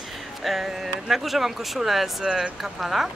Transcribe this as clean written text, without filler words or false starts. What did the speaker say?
Na górze mam koszulę z Kapala.